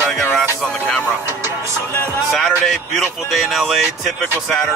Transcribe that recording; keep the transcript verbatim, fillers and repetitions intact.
Trying to get our asses on the camera. Saturday, beautiful day in L A, typical Saturday.